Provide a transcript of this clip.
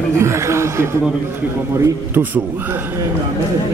Tu sú.